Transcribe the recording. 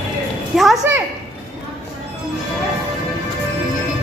यहाँ से।